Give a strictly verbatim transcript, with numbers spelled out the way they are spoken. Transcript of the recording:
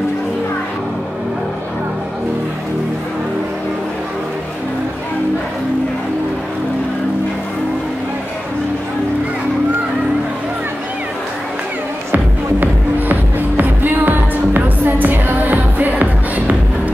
Не плевать, просто делаю вид.